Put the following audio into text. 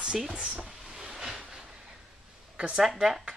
Seats, cassette deck.